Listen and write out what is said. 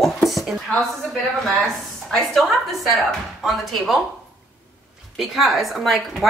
In the house is a bit of a mess. I still have the setup on the table because I'm like, why